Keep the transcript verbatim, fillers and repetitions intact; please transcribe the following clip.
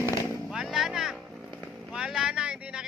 Wala na. Wala na, hindi na.